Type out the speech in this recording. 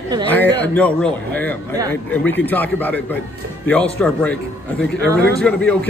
No, really, I am. And we can talk about it, but the All-Star break, I think everything's going to be okay.